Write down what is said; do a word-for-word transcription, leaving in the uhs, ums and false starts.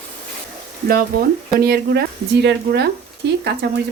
লবণ, ধনিয়ার গুঁড়া, জিরার গুঁড়া, কাঁচামরিচ।